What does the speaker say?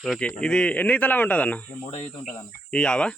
Okay, ఇది ఎన్ని ఈతలా ఉంటుంది అన్న? ఇది మూడో ఈత ఉంటుంది అన్న. ఈ యావా?